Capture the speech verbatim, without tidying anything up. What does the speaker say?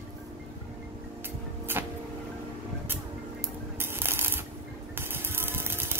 (no speech)